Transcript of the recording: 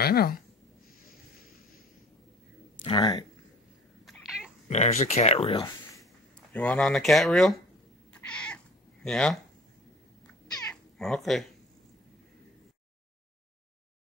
I know. All right. There's a cat reel. You want on the cat reel? Yeah? Okay.